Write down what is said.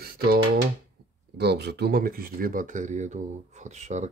100. Dobrze, tu mam jakieś dwie baterie do Fat Shark.